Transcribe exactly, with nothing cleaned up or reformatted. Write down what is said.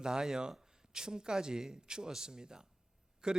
다하여 춤까지 추었습니다.